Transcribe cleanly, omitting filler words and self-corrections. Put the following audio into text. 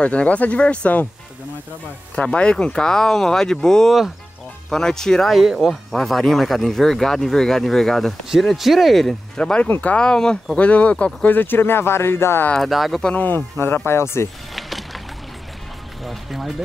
O negócio é diversão. Fazendo mais trabalho. Trabalha aí com calma, vai de boa. Ó, pra nós tirar ele. Ó, a varinha, molecada, envergada, envergada, envergada. Tira, tira ele. Trabalha com calma. Qualquer coisa eu tiro a minha vara ali da água pra não atrapalhar você. Eu acho que tem mais.